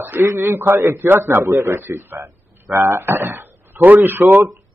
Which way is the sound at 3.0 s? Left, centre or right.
Right.